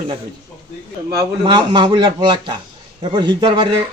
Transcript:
মাহবুল্লার পোলারটা, এরপর হিকদার বাড়ি।